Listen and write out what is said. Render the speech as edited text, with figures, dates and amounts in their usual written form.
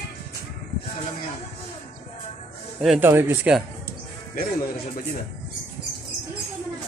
Isa lang yan. Ayun, to, may piece ka. Meron mga reserva dyan ah.